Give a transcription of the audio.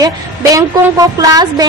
बैंकों को क्लास।